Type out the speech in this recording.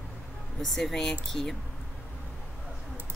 Você vem aqui.